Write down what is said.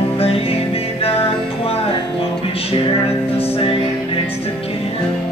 Maybe not quite, we'll be sharing the same next of kin.